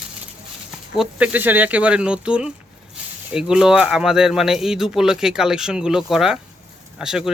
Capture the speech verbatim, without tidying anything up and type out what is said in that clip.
প্রত্যেকটা শাড়ি একেবারে নতুন। এগুলো আমাদের মানে ঈদ উপলক্ষে কালেকশনগুলো করা। আশা করি।